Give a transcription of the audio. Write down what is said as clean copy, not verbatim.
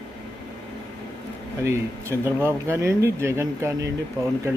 అది చంద్రబాబు కానివ్వండి, జగన్ కానివ్వండి, పవన్ కళ్యాణ్.